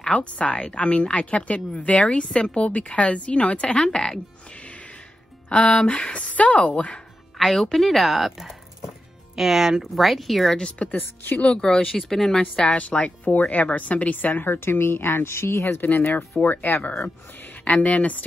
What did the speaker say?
outside. I mean, I kept it very simple because, you know, it's a handbag. So I open it up, and right here, I just put this cute little girl. She's been in my stash like forever. Somebody sent her to me and she has been in there forever. And then a